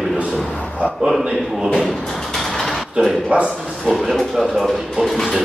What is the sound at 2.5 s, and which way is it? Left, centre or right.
Mechanisms, centre.